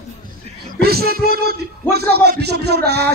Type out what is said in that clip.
Bishop wototi wosvika kwabishop, bishop.